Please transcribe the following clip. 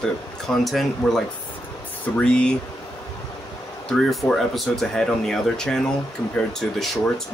The content, we're like three or four episodes ahead on the other channel compared to the shorts.